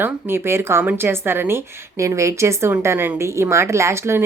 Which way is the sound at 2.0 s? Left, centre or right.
Right.